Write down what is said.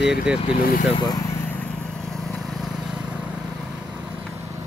1-1.5 kilometre पर।